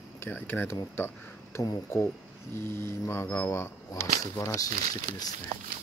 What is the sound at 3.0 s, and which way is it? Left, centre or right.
Speech, left.